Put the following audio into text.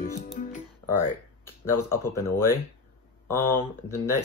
All right, that was Up, Up and Away. The next